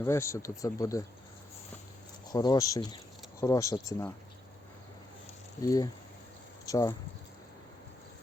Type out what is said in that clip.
Вище, то це буде хороша ціна. І хоча.